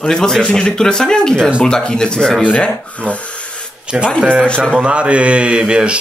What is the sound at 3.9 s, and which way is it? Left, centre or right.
Speech, right.